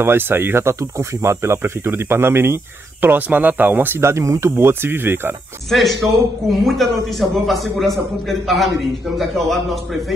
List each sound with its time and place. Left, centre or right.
0.0 s speech: right
4.6 s speech: right
5.7 s a man's voice: centre